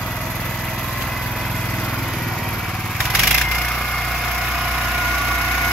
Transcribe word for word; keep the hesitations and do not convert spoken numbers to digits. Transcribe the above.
(no speech)